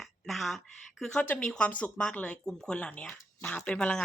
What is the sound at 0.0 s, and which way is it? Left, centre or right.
Speech, centre.